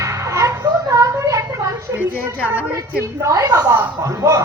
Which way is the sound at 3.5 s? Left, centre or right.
Right.